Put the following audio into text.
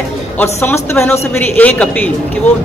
और समस्त बहनों से मेरी एक अपील कि वो।